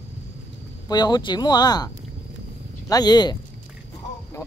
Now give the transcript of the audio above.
Bây giờ hỗ trợ mua à? Là gì?